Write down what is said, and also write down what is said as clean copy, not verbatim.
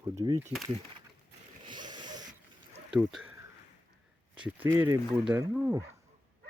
По дві тільки. Тут 4 буде, ну.